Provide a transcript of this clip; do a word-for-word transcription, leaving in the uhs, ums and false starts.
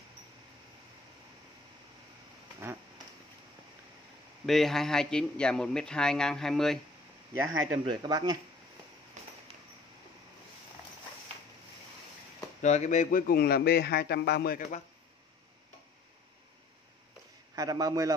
Đó. B hai hai chín dài một mét hai ngang hai mươi, giá hai trăm rưỡi các bác nhé. Rồi cái B cuối cùng là B hai trăm ba mươi các bác. hai trăm ba mươi là.